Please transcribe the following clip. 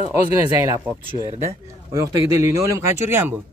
Ozgina zanglab qolibdi shu yerda. Oyoqdagi linoleum qancha yurgan bu?